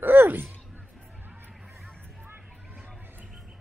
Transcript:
Early.